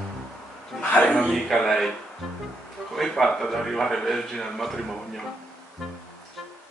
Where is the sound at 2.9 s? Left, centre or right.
Centre.